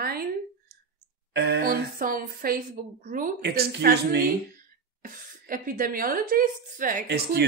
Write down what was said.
On some Facebook group. Excuse me. Epidemiologists? Like, excuse